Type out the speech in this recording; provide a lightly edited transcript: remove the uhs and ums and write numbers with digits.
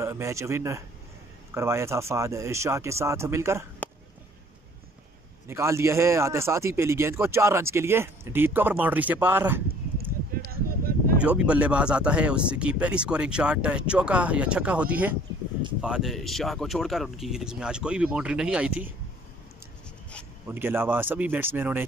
Match win करवाया था फहद शाह के साथ मिलकर। निकाल दिया है आते साथ ही पहली गेंद को 4 रन के लिए deep cover boundary से पार। जो भी बल्लेबाज आता है उसकी पहली स्कोरिंग शॉट चौका या छक्का होती है। फहद शाह को छोड़कर उनकी इनिंग्स में आज कोई भी बाउंड्री नहीं आई थी। उनके अलावा सभी बैट्समैनों ने।